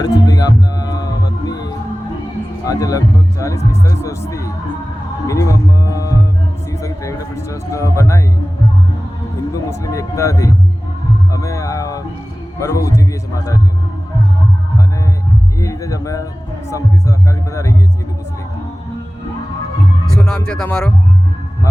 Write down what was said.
ગઢચુંદડી ગામના વતની. આજે લગભગ 40-45 વર્ષથી minimum Shivshakti charitable trust બનાવી હિન્દુ મુસ્લિમ એકતાથી અમે આ પર્વ ઉજવીએ છીએ માતાજીનો અને એ રીતે જ અમે સંપતિ સહકારથી બધા રહીએ છીએ હિન્દુ મુસ્લિમ. શું નામ છે તમારું?